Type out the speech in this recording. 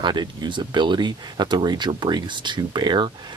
Added usability that the Ranger brings to bear.